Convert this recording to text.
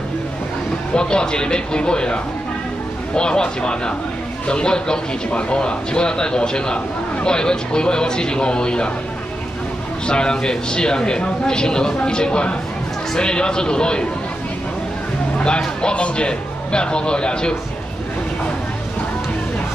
我带一个买几尾啦，我来花1万啦，两尾拢去1万块啦，一尾才带5000啦，我下尾一开尾我4000块予伊啦。三个人客，四个人客，1200，1000块。美女，你要吃土魠鱼？来，我问一下，欲土魠鱼举手。